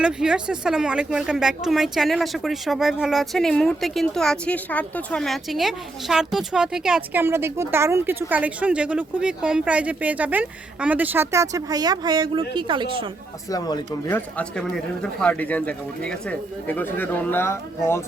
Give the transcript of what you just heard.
Hello viewers, আসসালামু আলাইকুম, welcome back to my channel. আশা করি সবাই ভালো আছেন। এই মুহূর্তে কিন্তু আছি সার্থ ছোঁয়া ম্যাচিংয়ে। সার্থ ছোঁয়া থেকে আজকে আমরা দেখব দারুণ কিছু কালেকশন, যেগুলো খুবই কম প্রাইজে পেয়ে যাবেন। আমাদের সাথে আছে ভাইয়া। ভাইয়া, এগুলো কি কালেকশন? আসসালামু আলাইকুম ভিউয়ার্স, আজকে আমি নেটের ভিতর ফার ডিজাইন দেখাবো, ঠিক আছে? এগুলোর সাথে রন্না, ফলস।